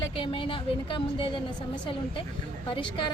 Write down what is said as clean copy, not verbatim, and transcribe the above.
ఏమైనా వెనుక ముందు ఏదైనా సమస్యలు ఉంటే పరిష్కారం.